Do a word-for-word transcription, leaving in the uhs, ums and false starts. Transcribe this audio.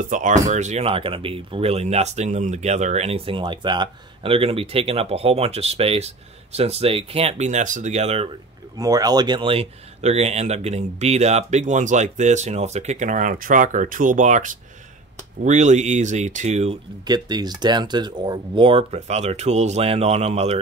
With the arbors, you're not gonna be really nesting them together or anything like that. And they're gonna be taking up a whole bunch of space. Since they can't be nested together more elegantly, they're gonna end up getting beat up. Big ones like this, you know, if they're kicking around a truck or a toolbox, really easy to get these dented or warped if other tools land on them, other